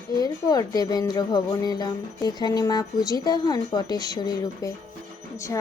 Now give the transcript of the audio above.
এরপর দেবেন্দ্র ভবন এলাম। এখানে মা পূজিতা হন পটেশ্বরী রূপে।